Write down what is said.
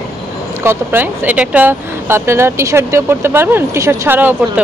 কত প্রাইস? এটা একটা আপনারা টি শার্ট দিয়েও পরতে পারবেন, টি শার্ট ছাড়াও পরতে।